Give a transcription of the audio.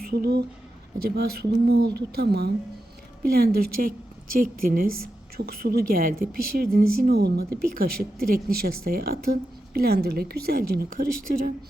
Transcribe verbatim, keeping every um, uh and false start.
Sulu. Acaba sulu mu oldu? Tamam. Blender çek, çektiniz. Çok sulu geldi. Pişirdiniz, yine olmadı. Bir kaşık direkt nişastayı atın. Blenderla güzelce karıştırın.